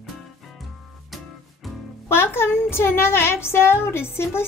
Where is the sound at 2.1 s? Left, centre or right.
Left.